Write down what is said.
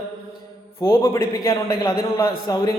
Fob പിടിപ്പിക്കാനുണ്ടെങ്കിൽ അതിനുള്ള സൗകര്യങ്ങൾ.